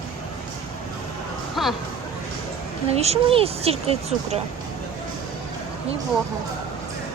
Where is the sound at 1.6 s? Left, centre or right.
Centre.